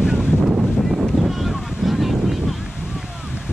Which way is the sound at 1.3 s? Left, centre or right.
Centre.